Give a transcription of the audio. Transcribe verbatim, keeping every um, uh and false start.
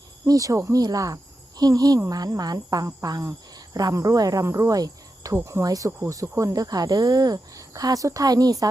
มีโชคมีลาภเฮ่งเฮ่งหมานหมานปังปังร่ำรวยร่ำรวย ถูกหวยสุขูสุคนเด้อค่ะเด้อค่ะสุดท้ายนี้สาว